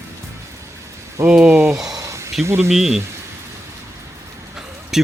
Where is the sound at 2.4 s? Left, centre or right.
Right.